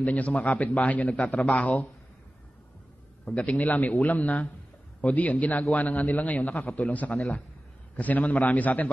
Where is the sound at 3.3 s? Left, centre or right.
Left.